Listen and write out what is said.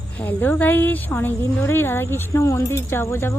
Hello guys, অনেকদিন ধরেই রাধাকৃষ্ণ মন্দির যাব যাব।